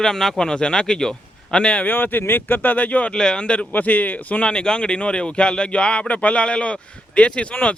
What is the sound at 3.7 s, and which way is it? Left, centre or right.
Speech, left.